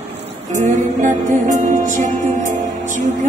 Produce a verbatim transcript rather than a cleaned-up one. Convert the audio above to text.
Pernah terjatuh juga.